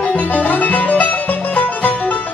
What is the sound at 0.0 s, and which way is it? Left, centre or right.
Music, left.